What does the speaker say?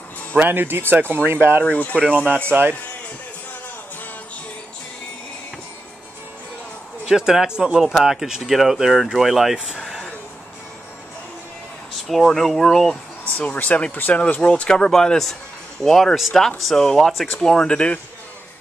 Brand new Deep Cycle Marine battery we put in on that side. Just an excellent little package to get out there, enjoy life, explore a new world. It's over 70% of this world's covered by this water stuff, so lots of exploring to do.